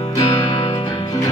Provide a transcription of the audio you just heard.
(no speech)